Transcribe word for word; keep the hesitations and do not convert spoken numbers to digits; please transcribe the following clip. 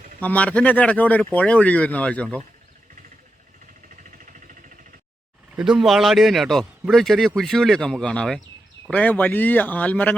ആ മരത്തിന്റെയൊക്കെ ഇടയ്ക്കൂടെ ഒരു പുഴ ഒഴുകി വരുന്ന കാഴ്ച ഉണ്ടോ? ഇതും വാളാടി തന്നെ കേട്ടോ. ഇവിടെ ചെറിയ കുരിശുപള്ളിയൊക്കെ നമുക്ക് കാണാവേ. കുറേ വലിയ ആൽമരങ്ങൾ.